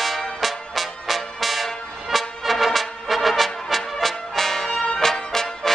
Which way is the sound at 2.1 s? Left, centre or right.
Centre.